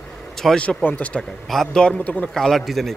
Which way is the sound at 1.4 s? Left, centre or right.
Centre.